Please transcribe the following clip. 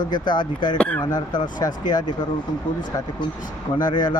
आरोग्याचा अधिकाऱ्याकडून होणारा त्रास, शासकीय अधिकाऱ्यांकडून, पोलीस खात्याकडून होणाऱ्याला.